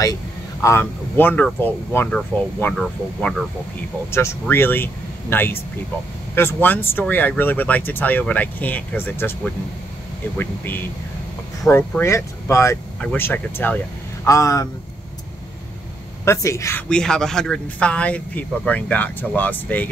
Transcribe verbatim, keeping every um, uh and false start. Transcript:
Um, wonderful, wonderful, wonderful, wonderful people. Just really nice people. There's one story I really would like to tell you, but I can't because it just wouldn't, it wouldn't be appropriate, but I wish I could tell you. Um, let's see. We have a hundred and five people going back to Las Vegas.